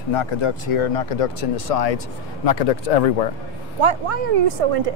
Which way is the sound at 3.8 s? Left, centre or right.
Right.